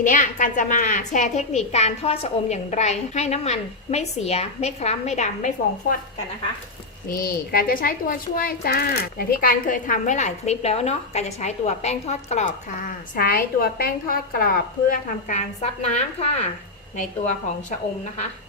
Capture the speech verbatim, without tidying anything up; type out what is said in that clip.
ทีเนี้ยการจะมาแชร์เทคนิคการทอดชะอมอย่างไร ให้น้ำมันไม่เสียไม่คล้ำไม่ดำไม่ฟองฟอดกันนะคะ นี่การจะใช้ตัวช่วยจ้า อย่างที่การเคยทำไว้หลายคลิปแล้วเนาะการจะใช้ตัวแป้งทอดกรอบค่ะ ใช้ตัวแป้งทอดกรอบเพื่อทำการซับน้ำค่ะ ในตัวของชะอมนะคะ